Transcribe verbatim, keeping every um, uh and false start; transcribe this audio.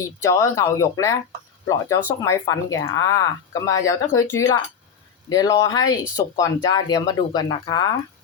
咗牛肉咧，落咗粟米粉嘅啊，咁啊由得佢煮啦。เดี๋ยวรอให้สุกก่อนจ้าเดี๋ยวมาดูกันนะคะ。